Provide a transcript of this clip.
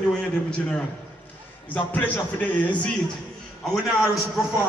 Anyway, them general. It's a pleasure for the you see it. And when I rush perform.